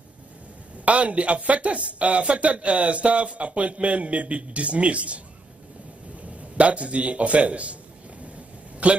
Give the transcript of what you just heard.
And the affected staff appointment may be dismissed. That is the offense.